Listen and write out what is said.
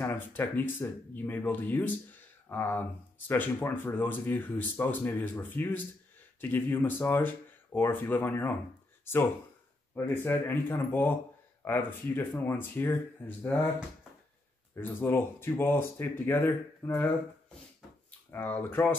Kind of techniques that you may be able to use. Especially important for those of you whose spouse maybe has refused to give you a massage, or if you live on your own. So, like I said, any kind of ball. I have a few different ones here. There's that. There's this little two balls taped together that I have. Lacrosse.